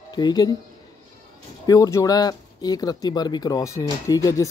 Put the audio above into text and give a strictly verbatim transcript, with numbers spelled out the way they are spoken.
ठीक है जी, प्योर जोड़ा है, एक रत्ती भर भी क्रॉस नहीं है, ठीक है। जिस।